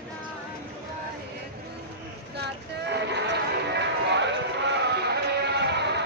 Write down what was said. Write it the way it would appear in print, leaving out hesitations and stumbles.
Waheguru.